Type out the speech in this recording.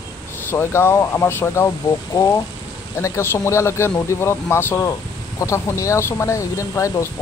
ছয়গাঁও, আমাৰ ছয়গাঁও, বকো, এনেকৈ চমৰীয়ালৈকে নদীবোৰত মাছৰ কথা শুনিয়ে আছোঁ। মানে এইকেইদিন প্ৰায় 10।